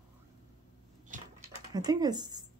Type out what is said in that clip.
I think it's